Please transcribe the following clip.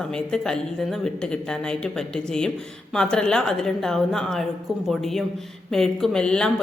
സമയത്ത് കല്ലിൽ നിന്ന് വിട്ട് കിട്ടാനായിട്ട് പറ്റും ചെയ്യും. മാത്രമല്ല അതിലുണ്ടാവുന്ന അഴുക്കും പൊടിയും മെഴുക്കും എല്ലാം.